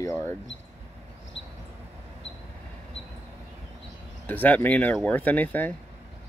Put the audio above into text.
Yard. Does that mean they're worth anything?